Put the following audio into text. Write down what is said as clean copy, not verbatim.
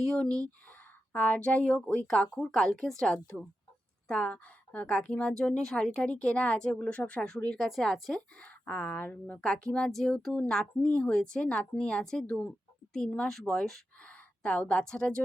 নি। আর যাই হোক, ওই কাকুর কালকে শ্রাদ্ধ। তা কাকিমার জন্যে শাড়ি টাড়ি কেনা আছে, ওগুলো সব শাশুড়ির কাছে আছে। আর কাকিমার যেহেতু নাতনি হয়েছে, নাতনি আছে 2-3 মাস বয়স, তা ওই বাচ্চাটার জন্য।